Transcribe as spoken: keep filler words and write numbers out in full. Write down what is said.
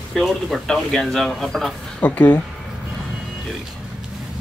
Pure दुपट्टा और गेंजा अपना। Okay. ये देखिए।